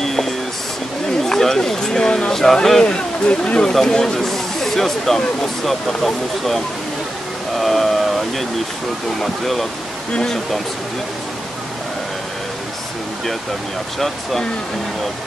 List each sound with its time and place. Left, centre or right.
0.0 s music: centre
1.2 s speech: centre
2.8 s speech: left
3.7 s speech: centre
7.5 s a sound: centre
9.2 s speech: centre
13.9 s speech: centre